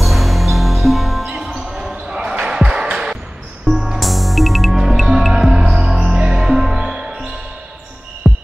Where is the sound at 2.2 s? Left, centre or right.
Centre.